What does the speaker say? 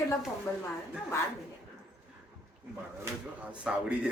કેટલા ફંબલ મારે ના, વાર નહીં. મારા તો જો આ સાવડી.